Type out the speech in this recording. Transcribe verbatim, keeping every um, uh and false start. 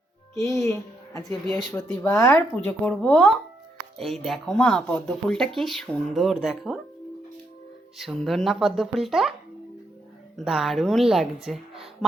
কি আজকে বৃহস্পতিবার পুজো করব। এই দেখো মা, পদ্ম ফুলটা কি সুন্দর, দেখো সুন্দর না পদ্ম ফুলটা, দারুণ লাগছে।